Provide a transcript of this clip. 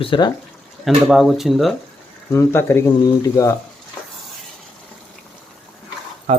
చూసారా ఎంత బాగా వచ్చిందో, అంతా కరిగింది నీట్గా. ఆ.